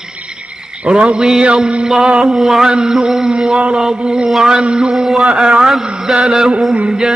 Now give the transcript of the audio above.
رضي الله عنهم ورضوا عنه وأعد لهم.